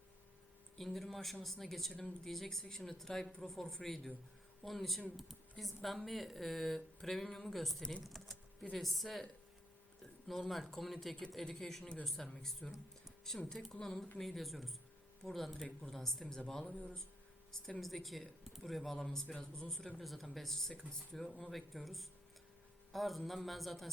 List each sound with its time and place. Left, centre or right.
0.8 s speech: centre
10.0 s a sound: centre
10.5 s speech: centre
11.8 s speech: left
12.0 s speech: centre
14.2 s speech: centre
17.7 s speech: centre
21.5 s speech: centre